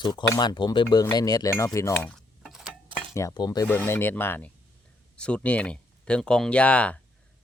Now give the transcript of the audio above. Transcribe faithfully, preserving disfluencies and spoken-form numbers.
สูตรของมันผมไปเบิงในเน็ตเลยเนาะพี่น้อง เนี่ยผมไปเบิงในเน็ตมานี่ สูตรนี่นี่ถึงกองยา